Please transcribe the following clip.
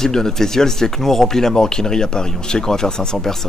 De notre festival, c'est que nous on remplit la maroquinerie à Paris. On sait qu'on va faire 500 personnes.